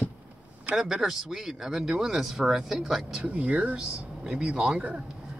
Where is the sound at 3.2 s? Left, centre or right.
Right.